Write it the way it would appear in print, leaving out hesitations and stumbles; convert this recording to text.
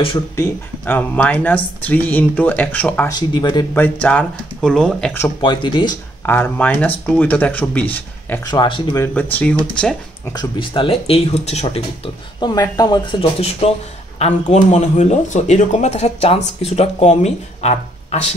65, -3 into 180 divided by 4 হলো 135, আর -2 এটা তো 120, 180 ডিভাইডেড বাই 3 হচ্ছে 120। তাহলে এই হচ্ছে সঠিক উত্তর। তো ম্যাথটা আমার কাছে যথেষ্ট আনকমন মনে হইলো। সো এরকম ম্যাথ আসার চান্স কিছুটা কমই, আর আসলে।